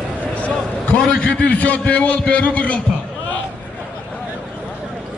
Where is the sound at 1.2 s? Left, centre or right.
Left.